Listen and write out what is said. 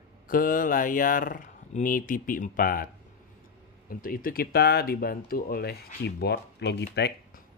ke layar Mi TV 4. Untuk itu kita dibantu oleh keyboard Logitech.